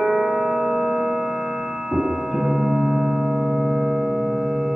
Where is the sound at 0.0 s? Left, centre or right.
Centre.